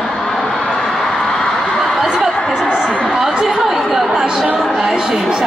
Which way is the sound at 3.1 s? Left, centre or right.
Centre.